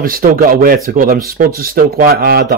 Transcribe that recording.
We've still got a way to go. Them spuds are still quite hard. That